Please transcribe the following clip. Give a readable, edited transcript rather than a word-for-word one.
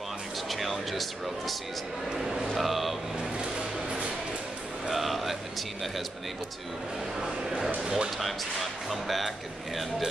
Responding to challenges throughout the season. A team that has been able to more times than not come back and